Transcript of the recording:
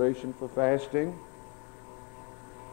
For fasting.